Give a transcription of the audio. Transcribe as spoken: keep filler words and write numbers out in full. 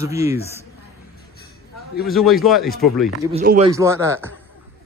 Of years. It was always like this, probably. It was always like that.